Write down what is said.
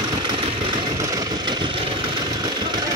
(no speech)